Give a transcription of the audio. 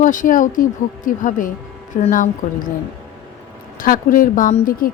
আসিয়া অতি ভক্তিভাবে প্রণাম করিলেন। ঠাকুরের বাম দিকে।